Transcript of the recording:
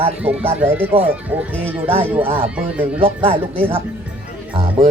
การส่งการไหลนี่ก็โอเคอยู่ได้อยู่เบอร์ 1ล็อกได้ลูกนี้ครับ เบอร์